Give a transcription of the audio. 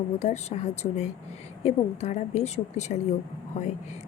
ক্ষমতার সাহায্য নেয় এবং তারা বেশ শক্তিশালীও হয়।